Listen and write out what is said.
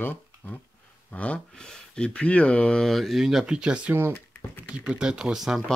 Hein, voilà. Et puis, une application qui peut être sympa.